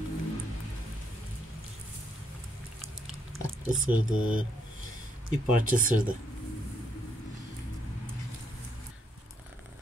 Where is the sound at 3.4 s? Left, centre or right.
Centre.